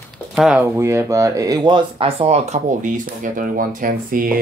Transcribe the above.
Kind of weird, but it was. I saw a couple of these Nokia 3110C.